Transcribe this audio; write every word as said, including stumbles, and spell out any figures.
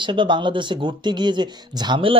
হিসেবে বাংলাদেশে ঘুরতে গিয়ে যে ঝামেলা।